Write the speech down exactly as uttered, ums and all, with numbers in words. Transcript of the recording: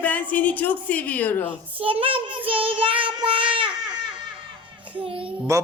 Ben seni çok seviyorum. Sana. Baba.